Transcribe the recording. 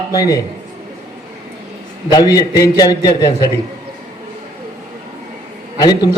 महिने 10वी 10च्या विद्यार्थ्यांसाठी आणि तुमचा.